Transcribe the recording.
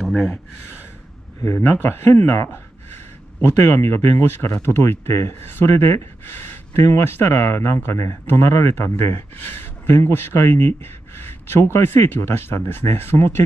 ね、なんか変なお手紙が弁護士から届いて、それで電話したらなんかね、怒鳴られたんで、弁護士会に懲戒請求を出したんですね。その結